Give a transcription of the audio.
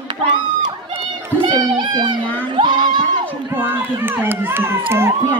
Tu sei un insegnante, parlaci un po' anche di te, visto che siamo qui.